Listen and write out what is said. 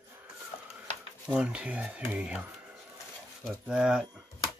1, 2, 3. Flip that.